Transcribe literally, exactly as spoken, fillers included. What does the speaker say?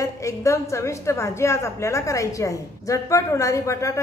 एकदम चविष्ट भाजी आज आपल्याला करायची आहे. झटपट होणारी बटाटा.